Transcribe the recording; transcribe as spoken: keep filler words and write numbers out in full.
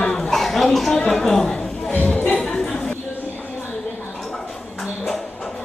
เรามีข้าวกล่อง